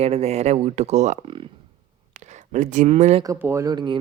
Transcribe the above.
നേരെ വീട്ടിൽ പോവാം. നമ്മൾ ജിമ്മിലൊക്കെ പോകൽ തുടങ്ങി.